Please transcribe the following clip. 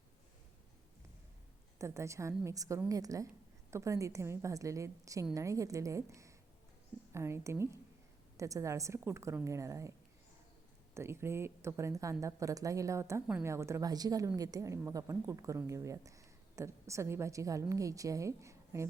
तर त्या छान मिक्स करून घेतलं आहे. तोपर्यंत इथे मी भाजलेले शेंगदाणे घेतलेले आहेत आणि ते मी त्याचं जाडसर कूट करून घेणार आहे. तर इकडे तोपर्यंत कांदा परतला गेला होता, म्हणून मी अगोदर भाजी घालून घेते आणि मग आपण कूट करून घेऊयात. तर सगळी भाजी घालून घ्यायची आहे आणि.